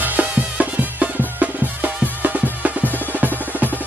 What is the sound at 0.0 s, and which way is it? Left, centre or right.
Music, right.